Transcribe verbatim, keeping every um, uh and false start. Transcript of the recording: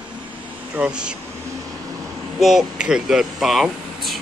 Just walking about.